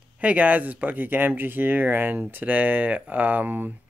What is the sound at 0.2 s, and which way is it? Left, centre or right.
A man's voice, right.